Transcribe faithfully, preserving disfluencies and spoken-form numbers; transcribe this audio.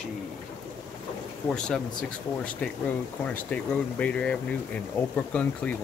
four seven six four State Road, corner State Road and Bader Avenue in Old Brooklyn, Cleveland.